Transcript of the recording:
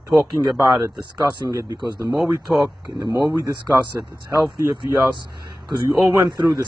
Talking about it, discussing it, because the more we talk and the more we discuss it, it's healthier for us, because we all went through the